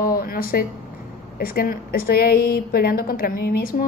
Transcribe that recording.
No sé, es que estoy ahí peleando contra mí mismo.